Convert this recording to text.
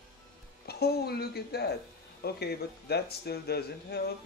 Oh, look at that. Okay, but that still doesn't help.